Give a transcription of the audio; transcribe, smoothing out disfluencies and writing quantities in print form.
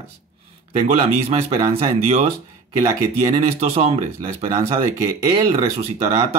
Tengo la misma esperanza en Dios que la que tienen estos hombres, la esperanza de que Él resucitará.